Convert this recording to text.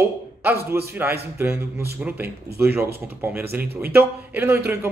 As duas finais entrando no segundo tempo. Os dois jogos contra o Palmeiras ele entrou. Então, ele não entrou em campo.